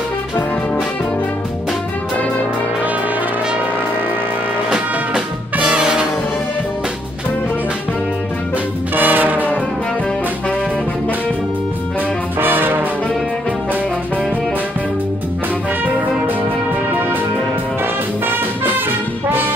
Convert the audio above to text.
(no speech)